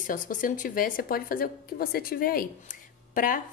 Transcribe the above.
Ó, se você não tiver, você pode fazer o que você tiver aí. Pra